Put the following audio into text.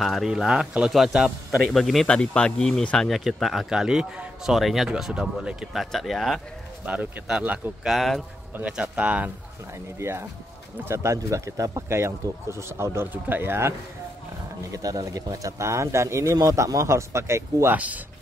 Hari lah. Kalau cuaca terik begini, tadi pagi misalnya kita akali, sorenya juga sudah boleh kita cat ya. Baru kita lakukan pengecatan. Nah, ini dia. Pengecatan juga kita pakai yang untuk khusus outdoor juga ya. Nah, ini kita ada lagi pengecatan, dan ini mau tak mau harus pakai kuas.